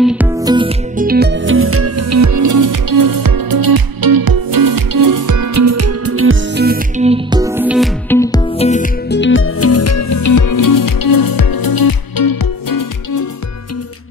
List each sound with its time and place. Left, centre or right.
0.0 s music: centre; by 13.2 s left